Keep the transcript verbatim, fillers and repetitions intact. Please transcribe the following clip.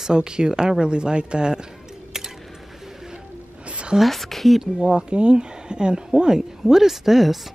So cute. I really like that. So let's keep walking. And wait, what is this?